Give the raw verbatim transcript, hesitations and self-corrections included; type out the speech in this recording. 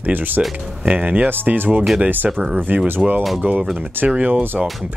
These are sick. And yes, these will get a separate review as well. I'll go over the materials, I'll compare